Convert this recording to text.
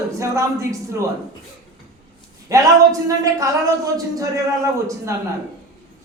శివరామ దీక్షితులు వారు. ఎలా వచ్చిందంటే కళలో తోచిన శరీరాల్లో వచ్చిందన్నారు.